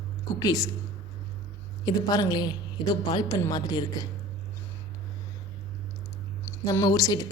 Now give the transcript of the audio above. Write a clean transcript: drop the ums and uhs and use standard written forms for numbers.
Cookies. இது பாருங்களேன், ஏதோ பால் பென் மாதிரி இருக்குது. நம்ம ஊர் சைடு.